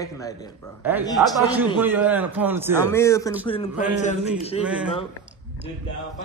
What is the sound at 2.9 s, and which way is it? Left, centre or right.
A man's voice, centre.